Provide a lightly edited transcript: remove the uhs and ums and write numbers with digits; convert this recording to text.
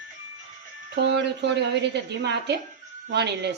થોડું થોડું આવી રીતે ધીમા હાથે વણી લેશું.